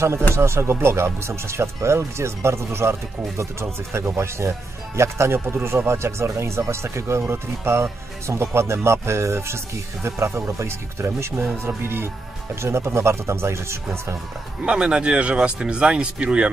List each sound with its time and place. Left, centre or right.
0.3 s speech: right
14.6 s speech: centre